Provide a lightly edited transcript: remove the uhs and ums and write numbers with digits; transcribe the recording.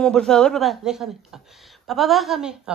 Como, por favor, papá, déjame. Papá, bájame.